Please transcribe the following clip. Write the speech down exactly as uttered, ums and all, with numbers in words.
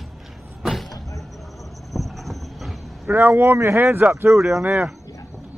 Go down and warm your hands up too down there.